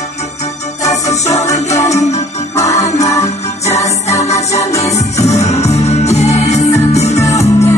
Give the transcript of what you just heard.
Does it show again? My, just how much I missed you. Yes, I'm broken.